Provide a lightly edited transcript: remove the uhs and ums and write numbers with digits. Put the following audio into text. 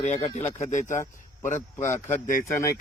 या गाठीला खत द्यायचा, परत खत द्यायचा नाही.